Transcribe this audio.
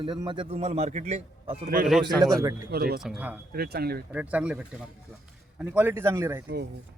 मध्ये तुम्हाला मार्केटले 5 रुपये भाव शिल्लकच भेटते. बरोबर. रेट चांगला. हा. रेट चांगले भेटते. रेट चांगले भेटते मार्केटला आणि क्वालिटी चांगली राहते. हो हो.